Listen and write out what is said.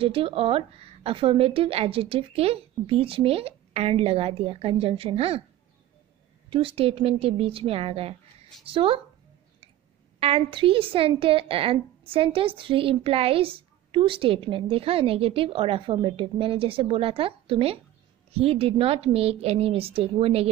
और affirmative adjective के बीच में एंड लगा दिया, कंजंक्शन। हाँ, टू स्टेटमेंट के बीच में आ गया। So and sentence three implies two statement. देखा, नेगेटिव और अफर्मेटिव। मैंने जैसे बोला था तुम्हें, he did not make any mistake, वो।